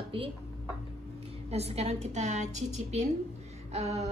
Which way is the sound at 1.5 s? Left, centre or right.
Right.